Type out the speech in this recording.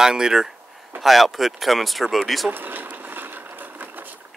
9-liter high output Cummins turbo diesel.